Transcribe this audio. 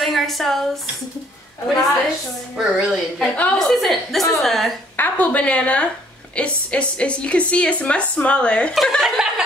Ourselves. What is this? We're really enjoying. Oh, this isn't. This is a apple banana. It's you can see it's much smaller.